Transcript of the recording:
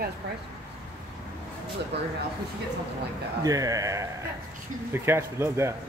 Price. The birdhouse. We should get something like that. Yeah. The cats would love that.